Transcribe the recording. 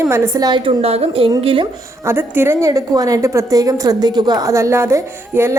മനസ്സിലായിട്ടുണ്ടാകും. എങ്കിലും അത് തിരഞ്ഞെടുക്കുവാനായിട്ട് പ്രത്യേകം ശ്രദ്ധിക്കുക. അതല്ലാതെ എല്ലാ